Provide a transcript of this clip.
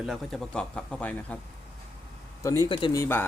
เราก็จะประกอบกลับเข้าไปนะครับ ตัวนี้ก็จะมีบ่า